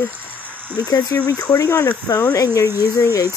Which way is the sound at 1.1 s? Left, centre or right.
Left.